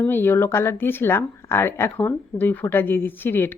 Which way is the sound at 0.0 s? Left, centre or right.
Left.